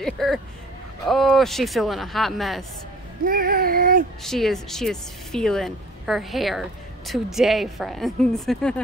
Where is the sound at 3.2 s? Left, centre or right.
Right.